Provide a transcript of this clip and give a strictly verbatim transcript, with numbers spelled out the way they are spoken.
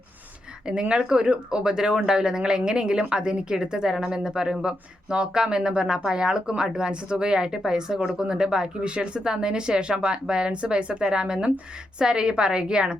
നിങ്ങൾക്കൊരു ഉപദ്രവം ഉണ്ടാവില്ല, നിങ്ങൾ എങ്ങനെയെങ്കിലും അതെനിക്ക് എടുത്തു തരണമെന്ന് പറയുമ്പോൾ നോക്കാമെന്ന് പറഞ്ഞു. അപ്പോൾ അയാൾക്കും അഡ്വാൻസ് തുകയായിട്ട് പൈസ കൊടുക്കുന്നുണ്ട്. ബാക്കി വിഷ്വൽസ് തന്നതിന് ശേഷം ബാലൻസ് പൈസ തരാമെന്നും സരയു പറയുകയാണ്.